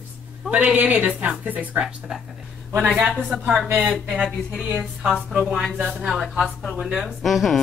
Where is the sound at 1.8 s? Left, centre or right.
Centre.